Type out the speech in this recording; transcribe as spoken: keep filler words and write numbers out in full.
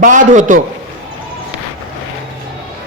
बाद होतो.